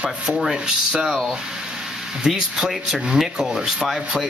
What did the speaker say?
By 4-inch cell. These plates are nickel. There's 5 plates.